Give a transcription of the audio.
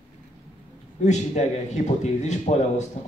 Ősi idegek hipotézis.